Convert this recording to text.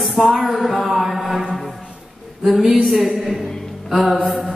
Inspired by the music of